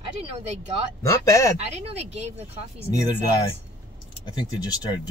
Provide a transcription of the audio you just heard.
I didn't know they got... Not bad. I didn't know they gave the coffees in that Neither did I. size. I think they just started